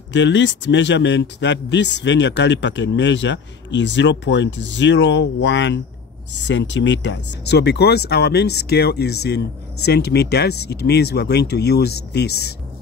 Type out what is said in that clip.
The least measurement that this vernier caliper can measure is 0.01 centimeters. So because our main scale is in centimeters, it means we are going to use this.